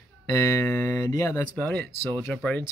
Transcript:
And yeah, that's about it. So we'll jump right into